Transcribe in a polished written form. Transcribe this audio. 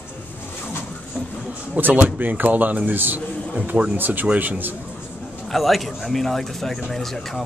What's it like being called on in these important situations? I like it. I mean, I like the fact that Manny's got confidence.